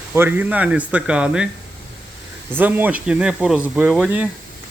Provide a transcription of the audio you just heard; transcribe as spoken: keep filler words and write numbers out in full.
Оригінальні стакани. Замочки не порозбивані.